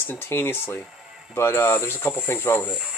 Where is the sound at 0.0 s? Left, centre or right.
Left.